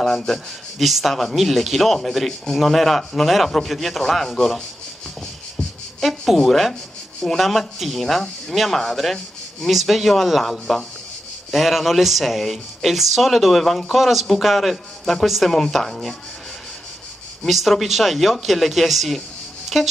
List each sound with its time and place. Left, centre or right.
0.3 s speech: centre
5.6 s insect: left
5.9 s speech: centre
17.5 s speech: centre